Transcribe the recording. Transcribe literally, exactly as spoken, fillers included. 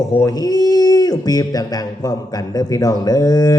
โหหิวปีบดังๆพร้อมกันเด้อพี่น้องเด้อ.